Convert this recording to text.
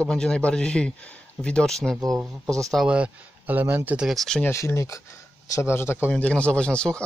To będzie najbardziej widoczne, bo pozostałe elementy, tak jak skrzynia, silnik, trzeba, że tak powiem, diagnozować na słuch.